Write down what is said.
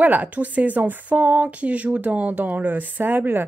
Voilà, tous ces enfants qui jouent dans le sable.